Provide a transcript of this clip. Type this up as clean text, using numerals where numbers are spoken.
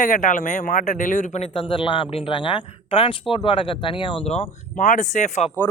கேட்டாலுமே மாட்டை டெலிவரி பண்ணி தந்துடலாம் அப்படின்றாங்க. டிரான்ஸ்போர்ட் வாடகை தனியாக வந்துடும். மாடு சேஃபாக.